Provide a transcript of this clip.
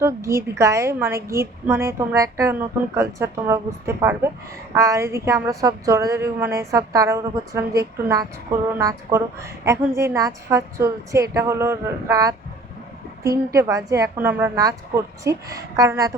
গীত গায়, মানে গীত মানে তোমরা একটা নতুন কালচার তোমরা বুঝতে পারবে। আর এদিকে আমরা সব জড়াজড়ি মানে সব তাড়াহুড়ো করছিলাম যে একটু নাচ করো নাচ করো। এখন যে নাচ ফাচ চলছে, এটা হলো রাত 3টে বাজে, এখন আমরা নাচ করছি, কারণ এত।